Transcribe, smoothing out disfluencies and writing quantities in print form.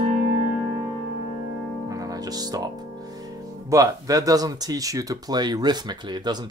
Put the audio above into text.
And then I just stop. But that doesn't teach you to play rhythmically. It doesn't